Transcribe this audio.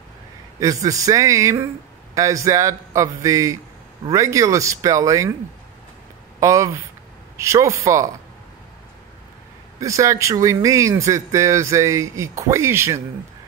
is the same as that of the regular spelling of shofar. This actually means that there's an equation.